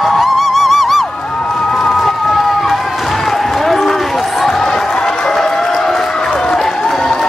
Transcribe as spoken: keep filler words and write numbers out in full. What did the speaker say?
That was nice.